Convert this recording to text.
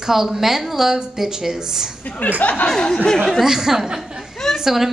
Called Men Love Bitches. So when a